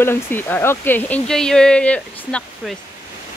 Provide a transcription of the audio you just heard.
Walang CR. Okay, enjoy your snack first.